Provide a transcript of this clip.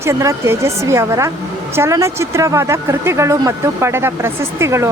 ಚಂದ್ರ ತೇಜಸ್ವಿ ಅವರ ಚಲನಚಿತ್ರವಾದ ಕೃತಿಗಳು ಮತ್ತು ಪಡೆದ ಪ್ರಶಸ್ತಿಗಳು.